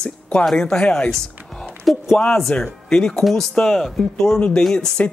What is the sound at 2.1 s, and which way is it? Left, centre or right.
Speech, centre.